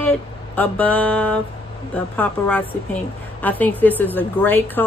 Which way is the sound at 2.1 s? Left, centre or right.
Centre.